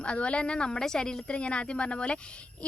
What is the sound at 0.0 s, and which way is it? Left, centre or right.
A woman's voice, left.